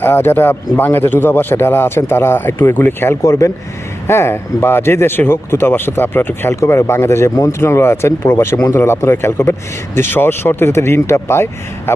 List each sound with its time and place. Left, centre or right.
0.0 s speech: left
4.0 s speech: left
6.6 s speech: left